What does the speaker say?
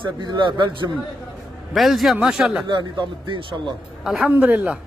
سبيل الله Belgium. Belgium, माशाअल्लाह। نظام الدين ان شاء الله। अल्हम्दुलिल्लाह।